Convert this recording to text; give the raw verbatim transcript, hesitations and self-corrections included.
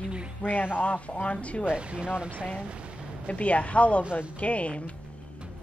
You ran off onto it. Do you know what I'm saying? It'd be a hell of a game.